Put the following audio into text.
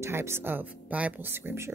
Types of Bible scripture.